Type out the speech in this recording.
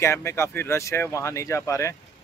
Camp में काफ़ी rush है, वहाँ नहीं जा पा रहे हैं।